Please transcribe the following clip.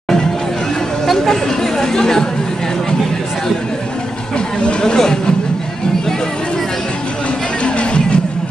Come, come.